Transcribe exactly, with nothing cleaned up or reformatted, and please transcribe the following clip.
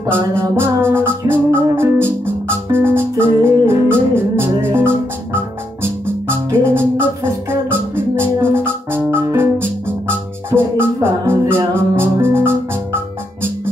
Para mayo tendré que me ofrezca la primera prueba de amor.